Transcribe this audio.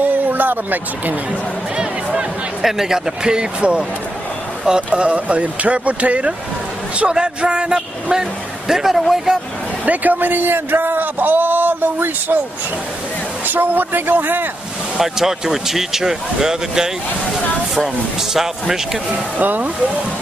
Lot of Mexican here. And they got to pay for a interpreter. So that drying up, man, they better wake up. They come in here and dry up all the resources. So what they gonna have? I talked to a teacher the other day from South Michigan. Uh-huh.